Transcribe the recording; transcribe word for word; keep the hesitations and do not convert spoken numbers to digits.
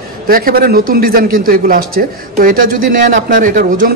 তো একেবারে নতুন ডিজাইন কিন্তু এগুলো আসছে। তো এটা যদি নেন আপনার এটার ওজন।